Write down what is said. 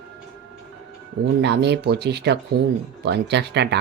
ওর নামে 25টা খুন, 50টা।